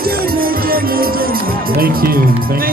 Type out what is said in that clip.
Thank you. Thank